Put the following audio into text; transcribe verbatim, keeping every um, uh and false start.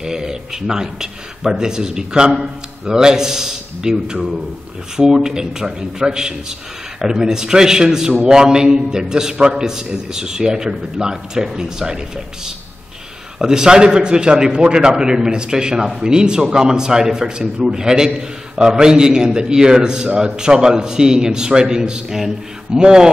At night, but this has become less due to food and drug interactions. Administration's warning that this practice is associated with life-threatening side effects. Uh, the side effects which are reported after administration of quinine, so common side effects include headache, uh, ringing in the ears, uh, trouble seeing and sweating, and more.